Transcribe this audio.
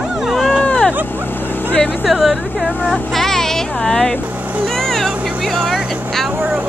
Yeah. Jamie, say hello to the camera. Hi. Hi. Hello. Here we are, an hour away.